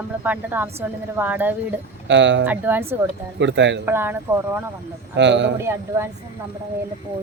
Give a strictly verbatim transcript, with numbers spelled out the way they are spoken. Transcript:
നമ്മൾ പണ്ട് താമസിച്ചുകൊണ്ടിരുന്നൊരു വാടക വീട് ആ അഡ്വാൻസ് കൊടുത്തായിരുന്നു. കൊടുത്തായിരുന്നു. അപ്പോഴാണ് കൊറോണ വന്നത്. അതോടുകൂടി അഡ്വാൻസും നമ്മുടെ കയ്യിൽ പോയി.